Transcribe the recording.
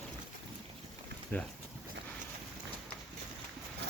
Yeah.